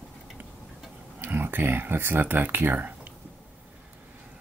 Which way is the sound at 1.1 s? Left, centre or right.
Right.